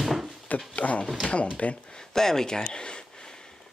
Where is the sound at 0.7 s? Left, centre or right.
Left.